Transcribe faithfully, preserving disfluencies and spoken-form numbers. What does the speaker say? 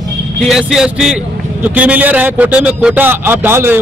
कि S C S T जो creamy layer है, कोटे में कोटा आप डाल रहे हो।